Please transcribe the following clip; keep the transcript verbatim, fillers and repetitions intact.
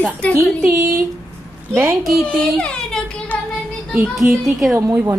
Kitty, ven, Kitty. Y Kitty quedó muy bonita.